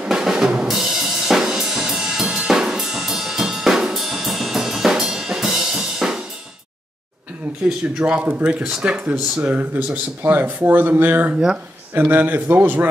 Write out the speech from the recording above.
In case you drop or break a stick, there's a supply of 4 of them there. Yeah. And then if those run